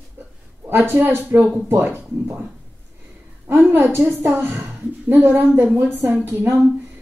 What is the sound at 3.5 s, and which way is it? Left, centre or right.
A woman's voice, right.